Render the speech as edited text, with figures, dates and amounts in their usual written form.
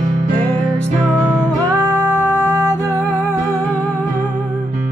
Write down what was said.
There's no other.